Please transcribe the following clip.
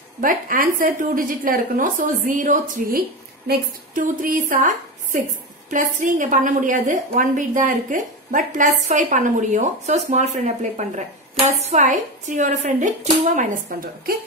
But answer 2 டிஜிட்ல இருக்கணும். So 0 3. Next 2 3 are 6. Plus 3 இங்க பண்ண முடியாது, 1 பீட் தான் இருக்கு. பட் பிளஸ் 5 பண்ண முடியும். So small friend apply பண்றேன். பிளஸ் 5, 3ஓட ஃப்ரெண்டு 2 மைனஸ் பண்றேன். ஓகே.